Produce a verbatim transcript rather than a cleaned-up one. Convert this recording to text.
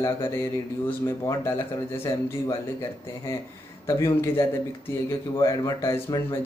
करें, रेडियोज़ में बहुत डाला करें, जैसे एम जी वाले करते हैं, तभी उनकी ज़्यादा बिकती है, क्योंकि वो एडवर्टाइजमेंट में।